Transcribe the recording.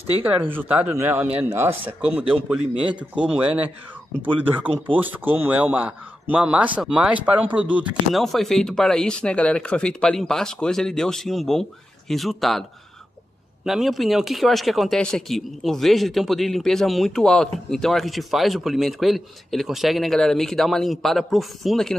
Gostei, galera, o resultado não é, ó, minha nossa, como deu um polimento, como é, né, um polidor composto, como é uma massa, mas para um produto que não foi feito para isso, né, galera, que foi feito para limpar as coisas, ele deu sim um bom resultado. Na minha opinião, o que que eu acho que acontece aqui? O Veja, ele tem um poder de limpeza muito alto, então a hora que a gente faz o polimento com ele, ele consegue, né, galera, meio que dar uma limpada profunda aqui.